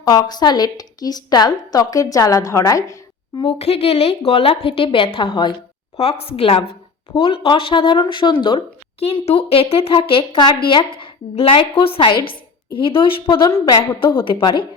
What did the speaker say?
Oxalate crystal ত্বকের জ্বালা ধরায়, মুখে গেলে গলা ফেটে ব্যথা হয়। ফক্সগ্লাভ ফুল অসাধারণ সুন্দর, কিন্তু এতে থাকে কার্ডিয়াক গ্লাইকোসাইডস, হৃদয়স্পন্দন ব্যাহত হতে পারে।